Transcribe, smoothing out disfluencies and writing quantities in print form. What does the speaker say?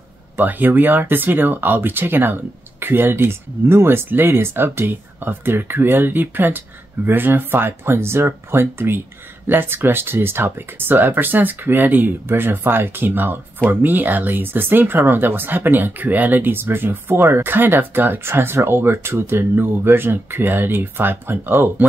But here we are. This video, I'll be checking out Creality's newest, latest update of their Creality Print version 5.0.3. Let's scratch to this topic. So ever since Creality version 5 came out, for me at least, the same problem that was happening on Creality's version 4 kind of got transferred over to their new version Creality 5.0.